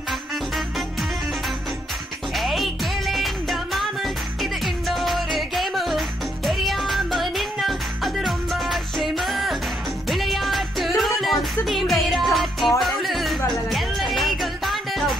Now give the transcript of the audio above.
ஏய் கேளேண்டா மாம, இது இன்னொரு கேம். தெரியாம நின்னா அது ரொம்ப ஷேம. விளையாட்டு ரூலு, நீ மீறாட்டி ஃபவுலு. எல்லைகள் தாண்ட.